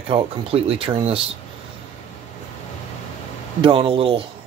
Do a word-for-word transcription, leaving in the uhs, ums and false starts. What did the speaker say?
Out completely, turn this down a little.